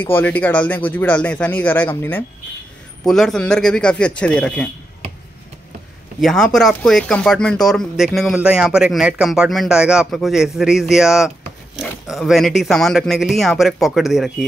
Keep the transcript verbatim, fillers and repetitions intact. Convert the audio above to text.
Quality का डाल दें, कुछ भी डाल दें, ऐसा नहीं करा है कंपनी ने। पुलर्स अंदर के भी काफ़ी अच्छे दे रखे हैं। यहाँ पर आपको एक कंपार्टमेंट और देखने को मिलता है। यहाँ पर एक नेट कंपार्टमेंट आएगा, आपको कुछ एसेसरीज या वैनिटी सामान रखने के लिए यहाँ पर एक पॉकेट दे रखी है।